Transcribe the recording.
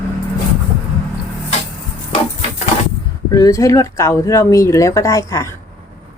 หรือใช้ลวดเก่าที่เรามีอยู่แล้วก็ได้ค่ะ